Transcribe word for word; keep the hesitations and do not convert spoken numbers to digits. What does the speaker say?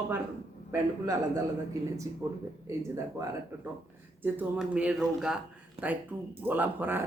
আর প্যান্টগুলো আলাদা আলাদা কিনেছি পরবে। এই যে দেখো আর একটা টপ, যেহেতু আমার মেয়ের রোগা তাই একটু গলা ভরা।